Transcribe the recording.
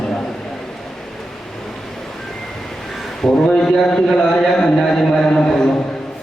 പൂർവ്വ വിദ്യാർത്ഥികളായ മുന്നാരിമാരാണ്.